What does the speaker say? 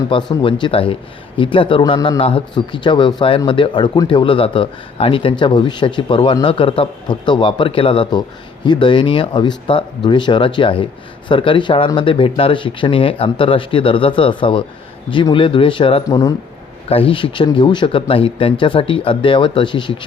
पासून वंचित आहे. इथल्या तरुणांना नाहक चुकीच्या व्यवसायांमध्ये अडकून ठेवलं जातं आणि त्यांच्या भविष्याची पर्वा न करता फक्त वापर केला जातो. ही दयनीय अवस्था धुळे शहराची आहे. सरकारी शाळांमध्ये भेटणारं शिक्षण हे आंतरराष्ट्रीय दर्जाचं असावं. जी मुले धुळे शहरात म्हणून काही शिक्षण घेऊ शकत नाहीत, त्यांच्यासाठी अद्ययावत अशी शिक्षण.